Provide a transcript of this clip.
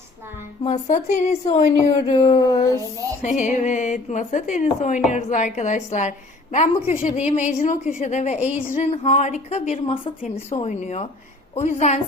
Masa tenisi oynuyoruz. Evet. Evet, masa tenisi oynuyoruz arkadaşlar. Ben bu köşedeyim, Ecrin o köşede ve Ecrin harika bir masa tenisi oynuyor. O yüzden